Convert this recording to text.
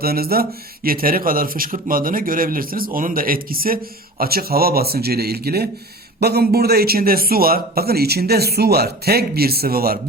Yaptığınızda yeteri kadar fışkırtmadığını görebilirsiniz. Onun da etkisi açık hava basıncı ile ilgili. Bakın burada içinde su var. Bakın içinde su var. Tek bir sıvı var.